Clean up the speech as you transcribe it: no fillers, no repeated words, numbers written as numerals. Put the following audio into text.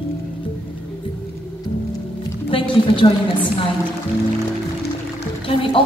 Thank you for joining us tonight. Can we all